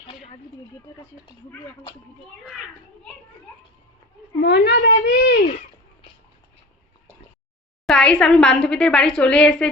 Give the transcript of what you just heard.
Mona baby. Guys, আমি বান্ধবীদের বাড়ি চলে এসেছি।